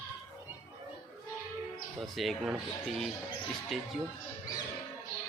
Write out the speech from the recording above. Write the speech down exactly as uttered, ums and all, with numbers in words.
તો છે ગણપતિ સ્ટેચ્યુ.